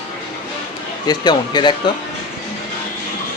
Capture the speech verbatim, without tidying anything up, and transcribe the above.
Test কেমন খেয়ে দেখ তো।